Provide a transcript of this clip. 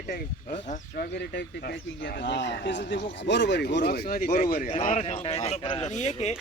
Strawberry type ते packing. बरोबर आहे, बरोबर आहे, बरोबर आहे. आणि एक आहे.